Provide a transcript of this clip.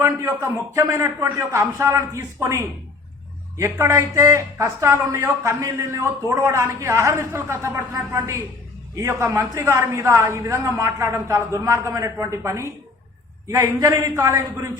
యొక్క ముఖ్యమైనటువంటి యొక్క అంశాలను తీసుకొని ఎక్కడైతే కష్టాలు ఉన్నాయో, కన్నీళ్ళు ఉన్నాయో తోడవడానికి అహర్నిశలు కష్టపడుతున్నటువంటి ఈ యొక్క మంత్రి గారి మీద ఈ విధంగా మాట్లాడడం చాలా దుర్మార్గమైనటువంటి పని. ఇక ఇంజనీరింగ్ కాలేజ్ గురించి.